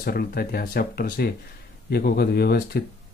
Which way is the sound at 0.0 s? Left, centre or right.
Left.